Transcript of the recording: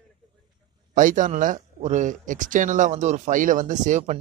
பைத்தானில் ஒரு எக்ஸ்டர்னலாக வந்து ஒரு ஃபைலை வந்து சேவ் பண்ணி.